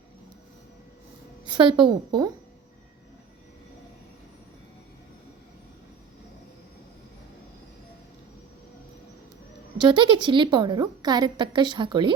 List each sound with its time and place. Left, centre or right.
1.5 s a woman's voice: centre
9.7 s a woman's voice: centre